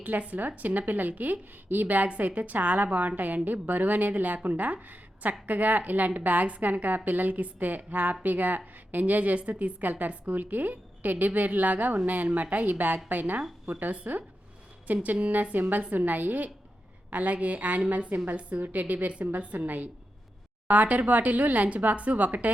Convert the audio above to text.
వెయిట్లెస్లో చిన్నపిల్లలకి ఈ బ్యాగ్స్ అయితే చాలా బాగుంటాయండి. బరువు అనేది లేకుండా చక్కగా ఇలాంటి బ్యాగ్స్ కనుక పిల్లలకి ఇస్తే హ్యాపీగా ఎంజాయ్ చేస్తూ తీసుకెళ్తారు స్కూల్కి. టెడ్డీ బేర్ లాగా ఉన్నాయన్నమాట ఈ బ్యాగ్ పైన ఫొటోస్. చిన్న చిన్న సింబల్స్ ఉన్నాయి. అలాగే animal symbols, teddy bear symbols ఉన్నాయి. Water bottle, lunch box ఒకటే.